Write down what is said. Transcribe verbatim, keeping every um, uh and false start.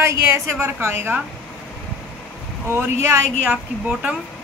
ये ऐसे वर्क आएगा और ये आएगी आपकी बॉटम।